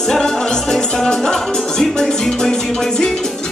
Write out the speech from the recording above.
Seara asta e seara ta, zi, măi, zi, măi, zi, măi, zi.